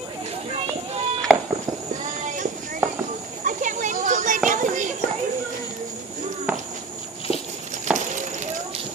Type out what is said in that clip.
I can't wait until they do the.